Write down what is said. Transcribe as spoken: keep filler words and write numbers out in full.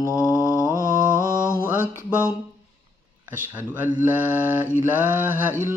الله أكبر. أشهد أن لا إله إلا.